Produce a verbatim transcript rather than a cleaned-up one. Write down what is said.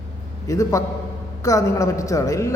ഇത് പക്ക നിങ്ങളെ പറ്റിച്ചതാണ്. എല്ലാ.